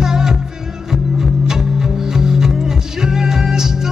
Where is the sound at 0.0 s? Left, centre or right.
Centre.